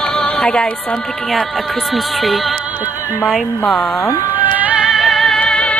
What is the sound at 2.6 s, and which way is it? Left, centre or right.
Music, right.